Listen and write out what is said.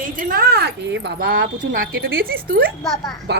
এই যে নাক, এ বাবা, প্রচুর নাক কেটে দিয়েছিস তুই। বাবা।